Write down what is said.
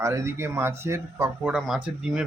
আর এদিকে মাছের পাকোড়া, মাছের ডিমের।